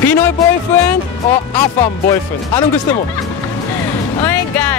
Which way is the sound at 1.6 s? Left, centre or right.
Centre.